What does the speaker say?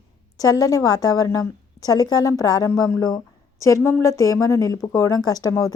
చల్లని వాతావరణం. చలికాలం ప్రారంభంలో చర్మంలో తేమను నిలుపుకోవడం కష్టమవుతుంది.